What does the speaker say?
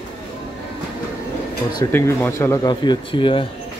और सिटिंग भी माशाल्लाह काफ़ी अच्छी है।